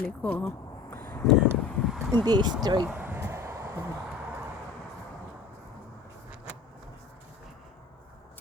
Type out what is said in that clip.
Ko. Hindi straight.